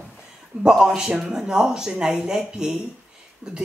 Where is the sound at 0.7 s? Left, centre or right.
Centre.